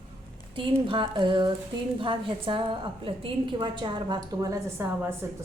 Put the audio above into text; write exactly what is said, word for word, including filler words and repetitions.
तीन भाग तीन भाग ह्याचा आपल्या तीन किंवा चार भाग तुम्हाला जसा हवा असेल.